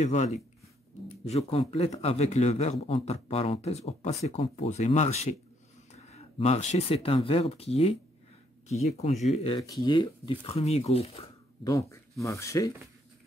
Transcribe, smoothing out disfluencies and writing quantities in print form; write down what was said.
J'évalue. Je complète avec le verbe entre parenthèses au passé composé. Marcher. Marcher, c'est un verbe qui est du premier groupe. Donc, marcher.